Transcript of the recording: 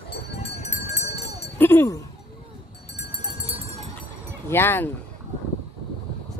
Yan.